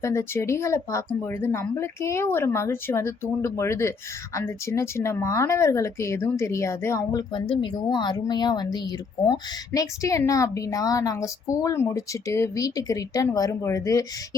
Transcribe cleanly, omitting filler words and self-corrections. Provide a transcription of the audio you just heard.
இப்போ இந்த செடிகளை பார்க்கும்பொழுது நம்மளுக்கே ஒரு மகிழ்ச்சி வந்து தூண்டும் பொழுது, அந்த சின்ன சின்ன மாணவர்களுக்கு எதுவும் தெரியாது. அவங்களுக்கு வந்து மிகவும் அருமையாக வந்து இருக்கும். நெக்ஸ்ட்டு என்ன அப்படின்னா, நாங்கள் ஸ்கூல் முடிச்சுட்டு வீட்டுக்கு ரிட்டர்ன் வரும்பொழுது.